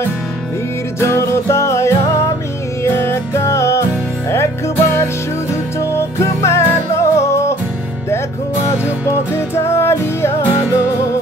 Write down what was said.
নির্জনতায় আমি একা, একবার শুধু চোখ মেলো, দেখো আজ পথে জ্বালিয়ালো।